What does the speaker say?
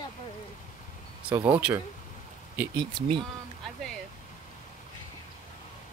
It's a vulture. It eats meat. Isaiah.